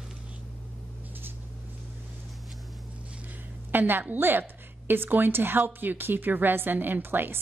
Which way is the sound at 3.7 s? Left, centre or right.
Right.